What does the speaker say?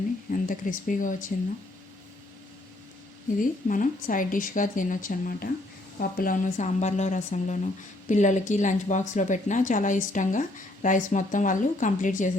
ఎంత క్రిస్పీగా వచ్చిందో. ఇది మనం సైడ్ డిష్గా తినొచ్చు అనమాట. పప్పులోను, సాంబార్లో, రసంలోను, పిల్లలకి లంచ్ బాక్స్లో పెట్టినా చాలా ఇష్టంగా రైస్ మొత్తం వాళ్ళు కంప్లీట్ చేసేస్తారు.